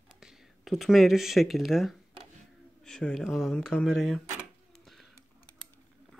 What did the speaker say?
Tutma yeri şu şekilde. Şöyle alalım kamerayı.